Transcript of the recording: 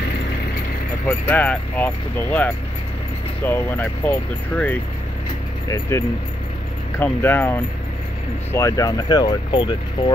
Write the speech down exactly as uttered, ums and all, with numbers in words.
I put that off to the left, so when I pulled the tree, it didn't come down and slide down the hill. It pulled it toward.